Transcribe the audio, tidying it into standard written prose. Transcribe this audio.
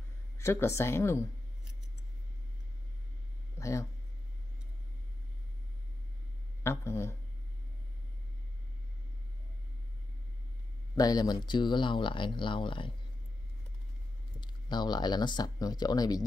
Rất là sáng luôn. Thấy không? Ốc này. Đây là mình chưa có lau lại, lau lại là nó sạch rồi, chỗ này bị.